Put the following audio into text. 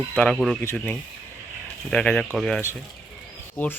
তাড়াহুড়ো কিছু নেই, দেখা যাক কবে আসে। পরশু।